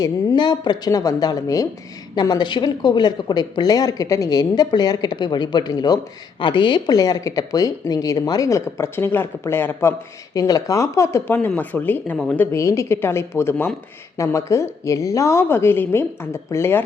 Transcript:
என்ன பிரச்சனை வந்தாலுமே நம்ம அந்த சிவன் கோவிலில் இருக்கக்கூடிய பிள்ளையார்கிட்ட, நீங்கள் எந்த பிள்ளையார்கிட்ட போய் வழிபடுறீங்களோ அதே பிள்ளையார்கிட்ட போய் நீங்கள் இது மாதிரி எங்களுக்கு பிரச்சனைகளாக இருக்குது பிள்ளையாரப்பா, எங்களை காப்பாற்றுப்பான்னு நம்ம சொல்லி நம்ம வந்து வேண்டிக்கிட்டாலே போதுமாம். நமக்கு எல்லா வகையிலையுமே அந்த பிள்ளையார்.